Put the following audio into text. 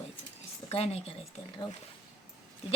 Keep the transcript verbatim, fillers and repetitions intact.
काय नाही करायचं त्याला, राहू दे.